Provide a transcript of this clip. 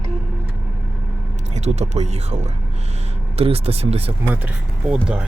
І тут поїхали. 370 метрів. Подай.